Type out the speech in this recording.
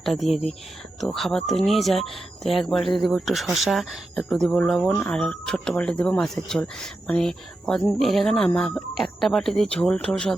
দিয়ে দিই। তো খাবার তো নিয়ে যায়, তো এক বাটিতে দেবো একটু শসা, একটু দেবো লবণ, আর ছোট্ট বাটিতে দেবো মাছের ঝোল। মানে কদিন এর আগে না মা একটা বাটিতে ঝোল টোল সব।